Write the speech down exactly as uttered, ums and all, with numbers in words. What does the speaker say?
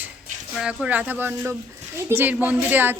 আমরা এখন রাধা বল্লভজির মন্দিরে আছি।